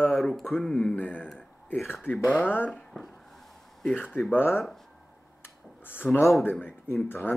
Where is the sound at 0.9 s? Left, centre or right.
Left.